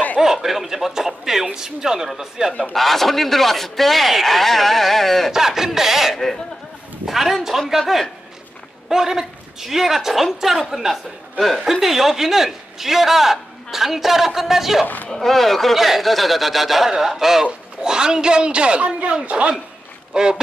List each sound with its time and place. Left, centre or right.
0.2 s a sound: centre
2.1 s a man's voice: centre
2.7 s a man's voice: centre
5.3 s a man's voice: centre
8.8 s a man's voice: centre
11.3 s speech: centre
11.8 s a man's voice: centre
15.1 s a man's voice: centre; by 20.3 s right